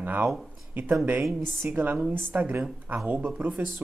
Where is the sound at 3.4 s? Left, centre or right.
Right.